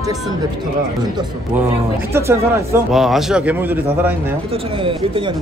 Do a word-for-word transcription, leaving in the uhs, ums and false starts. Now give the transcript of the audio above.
잭슨 대 피터가 큰 떴어. 와, 피터첸 살아있어? 와, 아시아 괴물들이 다 살아있네요. 피터첸의 일 등이었는데.